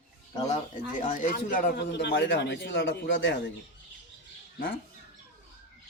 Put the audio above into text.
Colour যে এই চুলাটা পর্যন্ত মারি রাখুন, এই চুলাটা পুরা দেখা যাবে না।